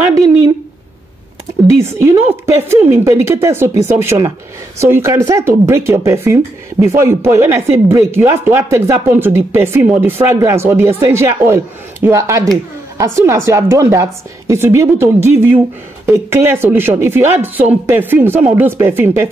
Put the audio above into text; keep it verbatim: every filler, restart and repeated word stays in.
Adding in this, you know, perfume in medicated soap is optional, so you can decide to break your perfume before you pour it. When I say break, you have to add Texapon to the perfume or the fragrance or the essential oil you are adding. As soon as you have done that, it will be able to give you a clear solution. If you add some perfume, some of those perfume, perfume.